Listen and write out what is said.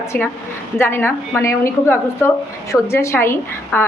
পাচ্ছি না, জানি না, মানে উনি খুবই অসুস্থ, শয্যাশায়ী।